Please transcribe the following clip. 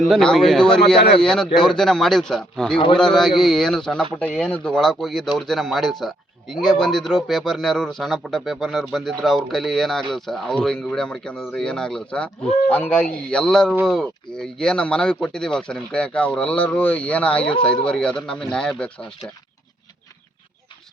ನಾವು ಇದುವರೆಗೆ ಏನು ದೌರ್ಜನ್ಯ ಮಾಡಿಲ್ಲ ಸರ್. ಈ ಊರರಾಗಿ ಏನು ಸಣ್ಣ ಪುಟ್ಟ ಏನು ಒಳಕ್ ಹೋಗಿ ದೌರ್ಜನ್ಯ ಮಾಡಿಲ್ಲ ಸರ್. ಹಿಂಗೆ ಬಂದಿದ್ರು ಪೇಪರ್ನವರು, ಸಣ್ಣ ಪುಟ್ಟ ಪೇಪರ್ನವ್ರು ಬಂದಿದ್ರು, ಅವ್ರ ಕೈಲಿ ಏನಾಗ್ಲಿಲ್ಲ ಸರ್. ಅವ್ರು ಹಿಂಗ್ ವಿಡಿಯೋ ಮಾಡ್ಕೊಂಡ್ರು ಏನಾಗ್ಲಿಲ್ಲ ಸರ್. ಹಂಗಾಗಿ ಎಲ್ಲರೂ ಏನು ಮನವಿ ಕೊಟ್ಟಿದೀವಲ್ಲ ಸರ್ ನಿಮ್ ಕೈಯಾಕ, ಅವರೆಲ್ಲರೂ ಏನ ಆಗಿಲ್ಲ ಸರ್ ಇದುವರೆಗೆ. ಆದ್ರೆ ನಮಗೆ ನ್ಯಾಯ ಬೇಕು ಸರ್ ಅಷ್ಟೇ.